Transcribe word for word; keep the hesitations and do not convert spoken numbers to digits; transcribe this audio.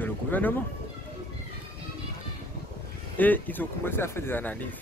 Le gouvernement. Et ils ont commencé à faire des analyses.